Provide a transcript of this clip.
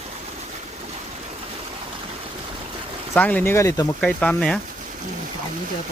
चांगले निघाले तर मग काही ताण नाही हा.